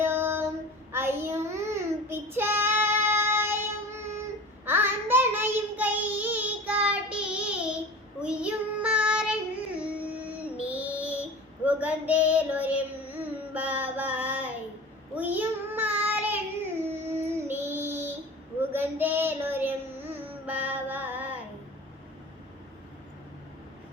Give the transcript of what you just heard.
ஐயும் பிச்சையும் ஆந்தனையும் கை காட்டி உய்யும் மாறன் நீ உகந்தேலொரெம்பாவாய். உய்யும் மாறன் நீ உகந்தேலொரெம்பாவாய்.